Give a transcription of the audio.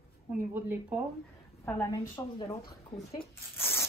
Au niveau de l'épaule, faire la même chose de l'autre côté.